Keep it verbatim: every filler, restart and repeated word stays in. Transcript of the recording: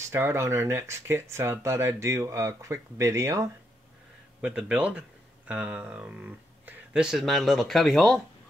Start on our next kit, so I thought I'd do a quick video with the build. Um, this is my little cubby hole.